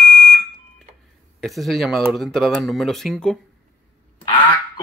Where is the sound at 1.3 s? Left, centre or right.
Centre.